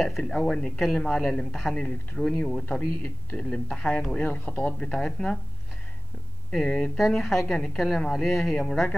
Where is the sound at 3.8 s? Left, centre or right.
Centre.